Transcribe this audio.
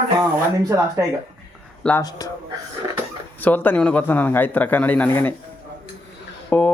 ಹಾಂ, ಒಂದು ನಿಮಿಷ ಲಾಸ್ಟ್ ಈಗ. ಲಾಸ್ಟ್ ಸೋಲ್ತಾ ನೀವು ಗೊತ್ತ ನನಗೆ. ಆಯ್ತು, ರೊಕ್ಕ ನಡಿ ನನಗೇನೆ. ಓ.